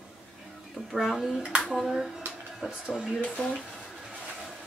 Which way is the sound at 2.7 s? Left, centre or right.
Centre.